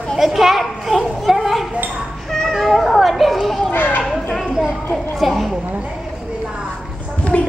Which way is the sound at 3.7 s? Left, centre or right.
Left.